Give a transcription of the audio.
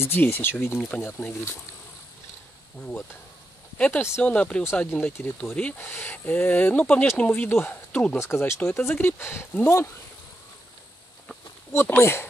Здесь еще видим непонятные грибы. Вот. Это все на приусадебной территории. Ну, по внешнему виду трудно сказать, что это за гриб, но вот мы